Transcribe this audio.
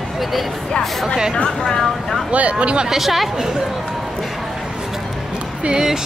With this, yeah. Okay. Like not brown, not What do you want, fish eye? Fish.